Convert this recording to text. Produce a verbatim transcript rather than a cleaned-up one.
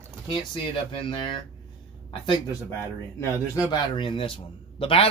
You can't see it up in there. I think there's a battery. No, there's no battery in this one. The battery.